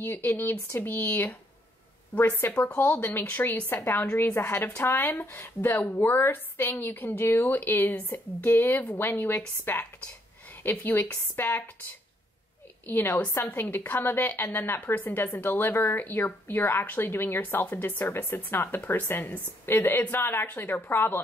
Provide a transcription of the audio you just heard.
It needs to be reciprocal, then make sure you set boundaries ahead of time. The worst thing you can do is give when you expect. If you expect, you know, something to come of it and then that person doesn't deliver, you're actually doing yourself a disservice. It's not the person's, it's not actually their problem.